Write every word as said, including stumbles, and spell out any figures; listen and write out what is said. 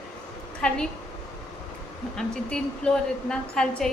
खाली आमचे तीन फ्लोअर आहेत ना, खालच्या.